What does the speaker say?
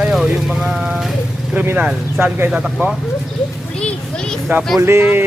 Kayo, yung mga kriminal, saan kayo tatakbo? Pulis. Pulis. Sa pulis.